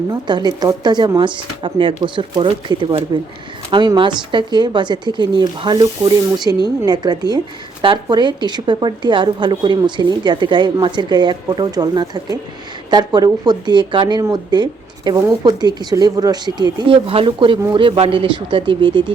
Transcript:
তাহলে তরতাজা মাছ আপনি এক বছর পরেও খেতে পারবেন। আমি মাছটাকে বাজার থেকে নিয়ে ভালো করে মুছে নিই ন্যাকড়া দিয়ে, তারপরে টিস্যু পেপার দিয়ে আরও ভালো করে মুছে নিই যাতে মাছের গায়ে এক ফোঁটাও জল না থাকে। তারপরে উপর দিয়ে কানের মধ্যে এবং উপর দিয়ে কিছু লেবুর রস ছিটিয়ে দিয়ে ভালো করে মুড়ে বান্ডেলে সুতা দিয়ে বেঁধে দিই।